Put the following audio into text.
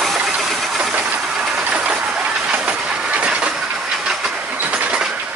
(no speech)